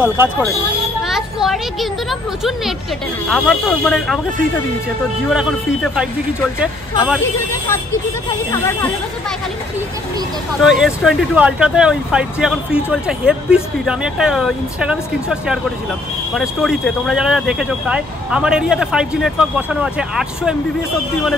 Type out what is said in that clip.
কাজ করে, কাজ করে কিন্তু না প্রচুর নেট কেটে নেয়। আমার তো মানে আমাকে ফ্রিতে দিয়েছে, তো জিওর এখন ফ্রিতে 5G কি চলছে। আমার সবকিছুতে খালি সবার ভালোবাসা পায়, খালি ফ্রিতে ফ্রিতে। তো S22 আলট্রাতে ওই 5G এখন ফ্রি চলছে, হেভি স্পিড। আমি একটা Instagram screenshot share করেছিলাম মানে স্টোরিতে, তোমরা যারা যারা দেখেছো, প্রায় আমার এরিয়াতে 5G network বসানো আছে, 800 Mbps অব্দি মানে।